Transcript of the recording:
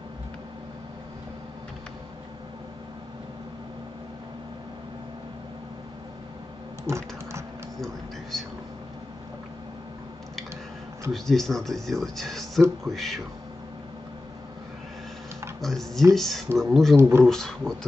Вот так сделаем, да и все. То есть здесь надо сделать сцепку еще. А здесь нам нужен брус. Вот.